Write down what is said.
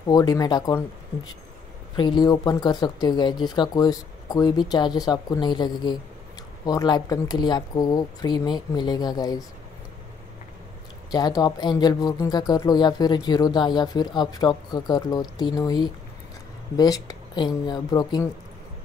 वो demat account freely open कर सकते हो गाइस, जिसका कोई भी चार्जेस आपको नहीं लगेंगे और लाइफ टाइम के लिए आपको वो फ्री में मिलेगा गाइस। चाहे तो आप एंजल ब्रोकिंग का कर लो या फिर जीरोधा या फिर अपस्टॉक का कर लो, तीनों ही बेस्ट ब्रोकिंग।